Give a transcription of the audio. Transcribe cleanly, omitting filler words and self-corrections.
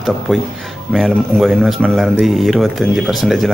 போய். மேலும் உங்கள் இன்வெஸ்ட்மெண்ட்லேருந்து 25%